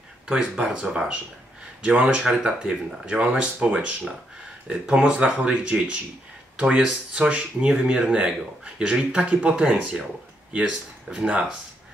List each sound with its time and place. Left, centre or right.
0.3 s speech: centre
11.1 s speech: right